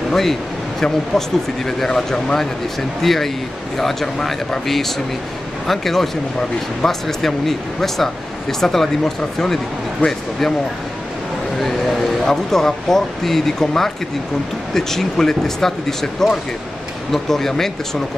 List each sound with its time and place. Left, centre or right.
0.1 s a sound: centre
0.8 s speech: centre
11.6 s speech: centre